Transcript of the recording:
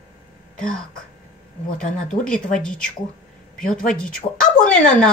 Так, вот она дудлит водичку, пьет водичку. А вон и на.